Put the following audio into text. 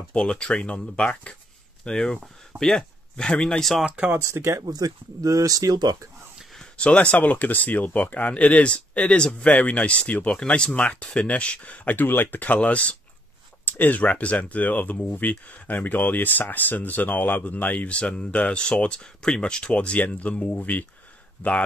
Bullet Train on the back. There you go. But yeah, very nice art cards to get with the steelbook. So let's have a look at the steelbook, and it is a very nice steelbook, a nice matte finish. I do like the colours. It is representative of the movie, and we got all the assassins and all that with knives and swords pretty much towards the end of the movie. That.